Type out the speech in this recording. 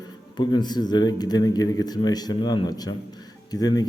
Bugün sizlere gideni geri getirme işlemini anlatacağım. Gideni